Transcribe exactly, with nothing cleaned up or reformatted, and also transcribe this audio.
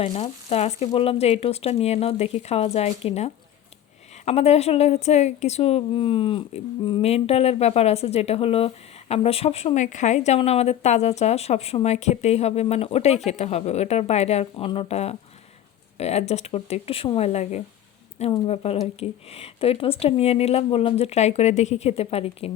না। তো আজকে বললাম যে এই টোস্টটা নিয়ে নাও, দেখি খাওয়া যায় কি না। আমাদের আসলে হচ্ছে কিছু মেন্টালের ব্যাপার আছে, যেটা হলো আমরা সব সময় খাই, যেমন আমাদের তাজা চা সব সময় খেতেই হবে, মানে ওটাই খেতে হবে, ওটার বাইরে আর অন্যটা অ্যাডজাস্ট করতে একটু সময় লাগে, এমন ব্যাপার আর কি। তো এই টোস্টটা নিয়ে নিলাম, বললাম যে ট্রাই করে দেখি খেতে পারি কি না।